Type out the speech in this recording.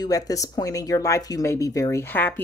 At this point in your life, you may be very happy.